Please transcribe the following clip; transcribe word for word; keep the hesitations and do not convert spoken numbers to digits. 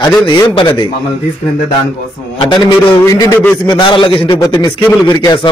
అదే ఏం పని అది? మమ్మల్ని తీసుకునిందే దానికోసం. అంటే మీరు ఇంటింటికి పోయి మీరు నారా లోకేష్ ఇంటికి పోతే మీ స్కీములు విరికేస్తాం.